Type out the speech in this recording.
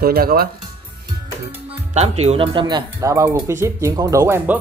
Thôi nha các bác. 8.500.000 đã bao gồm phí ship, chuyển khoản đủ em bớt.